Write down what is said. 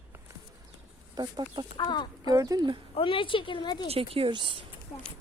Bak bak bak. Aa, Gördün mü? Onları çekelim hadi. Çekiyoruz.